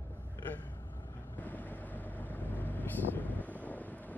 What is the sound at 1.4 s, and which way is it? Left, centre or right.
Vehicle, left.